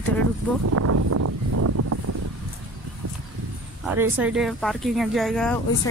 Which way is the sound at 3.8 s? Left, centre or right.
Centre.